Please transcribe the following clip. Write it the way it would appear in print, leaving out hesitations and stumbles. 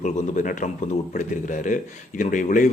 வந்து பார்த்தீங்கன்னா ட்ரம்ப் வந்து உட்படுத்தியிருக்கிறாரு. இதனுடைய விளைவு.